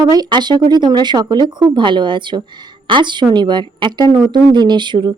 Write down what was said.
সবাই? আশা করি তোমরা সকলে খুব ভালো আছো। আজ শনিবার, একটা নতুন দিনের শুরু।